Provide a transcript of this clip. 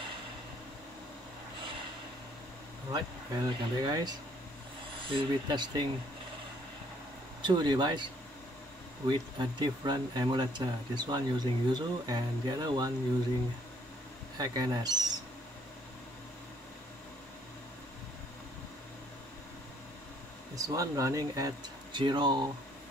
Alright, welcome back guys. We'll be testing two devices with a different emulator. This one using Yuzu and the other one using HackNS. This one running at 0.